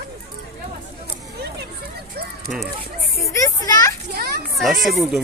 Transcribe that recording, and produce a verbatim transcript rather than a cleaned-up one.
Sizde sıra. Nasıl buldun?